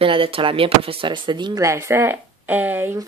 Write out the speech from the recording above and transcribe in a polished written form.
Me l'ha detto la mia professoressa di inglese e.